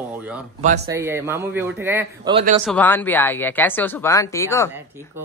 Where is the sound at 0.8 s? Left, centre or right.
Centre.